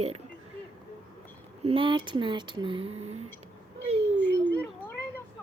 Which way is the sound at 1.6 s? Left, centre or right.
Right.